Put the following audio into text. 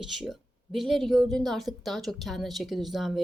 Geçiyor. Birileri gördüğünde artık daha çok kendine çeki düzen.